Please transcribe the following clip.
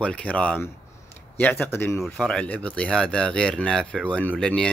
الكرام يعتقد أنه الفرع الإبطي هذا غير نافع وأنه لن.